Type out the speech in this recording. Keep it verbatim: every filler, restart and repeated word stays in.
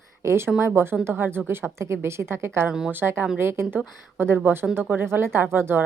এই সময় বসন্ত হওয়ার ঝুঁকি সব থেকে বেশি থাকে, কারণ মশায় কামড়িয়ে কিন্তু ওদের বসন্ত করে ফেলে, তারপর জ্বর।